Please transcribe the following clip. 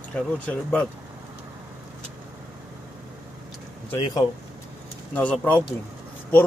Короче, ребят, заїхав на заправку. В